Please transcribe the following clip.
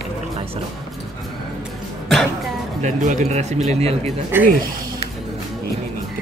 Advertiser. Dan dua generasi milenial kita. Wih, ini nih.